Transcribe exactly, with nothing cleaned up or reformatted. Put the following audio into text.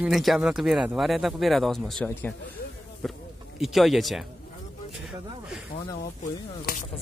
Mingdan kamini qilib beradi. Variant qilib beradi ozmoz shu aytgan. Bir ikki oygacha. Xona olib qo'ying.